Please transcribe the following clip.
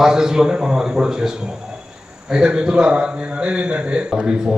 ప్రాసెస్లోనే మనం అది కూడా చేసుకున్నాం. అయితే మిత్రులారా, నేను అనేది ఏంటంటే ఆల్రెడీ ఫోన్.